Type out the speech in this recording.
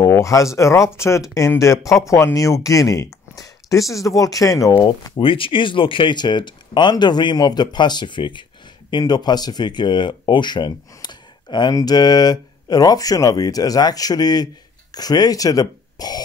Has erupted in the Papua New Guinea. This is the volcano which is located on the rim of the Pacific, Indo-Pacific Ocean, and eruption of it has actually created a